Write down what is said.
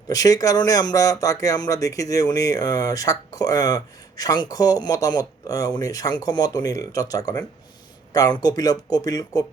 তো সেই কারণে আমরা দেখি যে উনি সাংখ্য মতামত, উনি সাংখ্য মত উনি চর্চা করেন। কারণ কপিল কপিল।